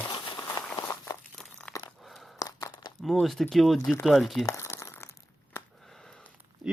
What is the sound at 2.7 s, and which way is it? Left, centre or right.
Crumpling, left.